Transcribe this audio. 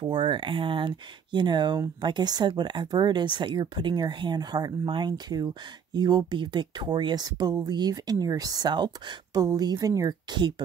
For. And, you know, like I said, whatever it is that you're putting your hand, heart, and mind to, you will be victorious. Believe in yourself. Believe in your capabilities.